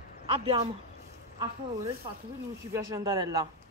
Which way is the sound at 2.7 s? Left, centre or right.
Centre.